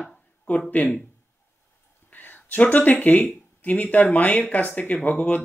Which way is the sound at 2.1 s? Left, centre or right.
Left.